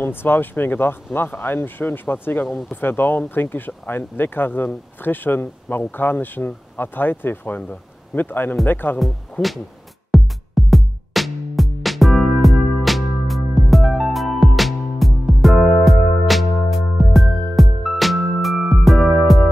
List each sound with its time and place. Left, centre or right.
0.0 s speech: left
10.1 s music: centre